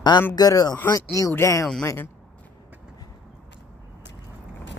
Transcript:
I'm gonna hunt you down, man.